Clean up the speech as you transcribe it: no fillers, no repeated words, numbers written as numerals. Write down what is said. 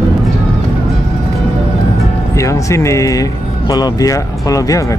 Yang sini Kolobia, Kolobia kah?